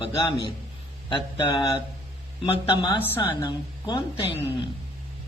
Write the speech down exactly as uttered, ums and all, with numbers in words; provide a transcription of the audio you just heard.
Paggamit at uh, magtamasa ng konting.